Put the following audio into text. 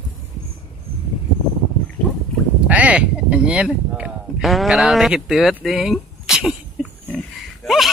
Anjir. Kadal teh hitut ding.